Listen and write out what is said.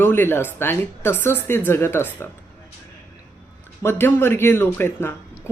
पुरवलेलं असतं आणि तसंच ते जगत असतात. मध्यमवर्गीय लोक आहेत ना.